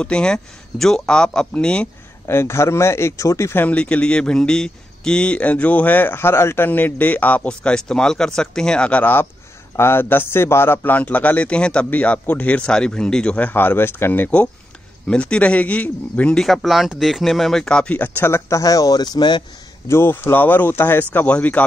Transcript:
होते हैं, जो आप अपनी घर में एक छोटी फैमिली के लिए भिंडी की जो है हर अल्टरनेट डे आप उसका इस्तेमाल कर सकते हैं। अगर आप 10 से 12 प्लांट लगा लेते हैं तब भी आपको ढेर सारी भिंडी जो है हार्वेस्ट करने को मिलती रहेगी। भिंडी का प्लांट देखने में भी काफ़ी अच्छा लगता है और इसमें जो फ्लावर होता है इसका वह भी काफ़ी।